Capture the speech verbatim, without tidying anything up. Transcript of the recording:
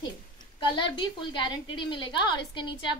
Colour भी full guaranteed ही मिलेगा। और इसके नीचे आप।